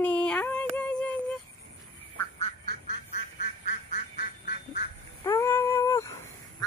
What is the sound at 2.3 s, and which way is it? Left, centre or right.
Quack, left.